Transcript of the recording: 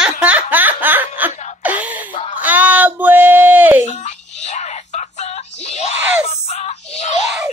Amwey! Yes! Yes!